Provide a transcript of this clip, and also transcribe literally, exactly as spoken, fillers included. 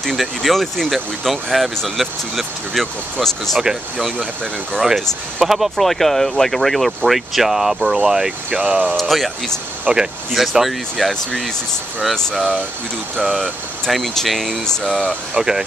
Thing that the only thing that we don't have is a lift to lift your vehicle, of course, because Okay. you know, you don't have that in garages. Okay. But how about for like a like a regular brake job or like? Uh, Oh yeah, easy. Okay, easy stuff. That's very easy. Yeah, it's very easy for us. Uh, we do uh, timing chains. Uh, Okay.